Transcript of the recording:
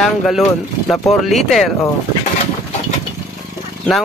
Galon na 4 liter, oh. Ng